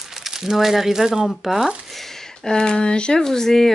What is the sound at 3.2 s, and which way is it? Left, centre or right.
Speech, centre.